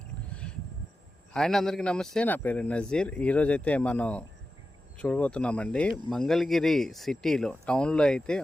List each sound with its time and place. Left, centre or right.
1.3 s speech: centre